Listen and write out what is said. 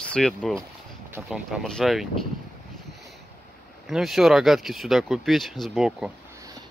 Свет был, а то он там ржавенький. Ну и все, рогатки сюда купить сбоку.